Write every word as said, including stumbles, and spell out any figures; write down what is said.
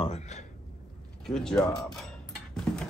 Good job.